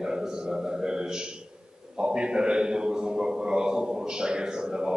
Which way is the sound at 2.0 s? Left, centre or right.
Right.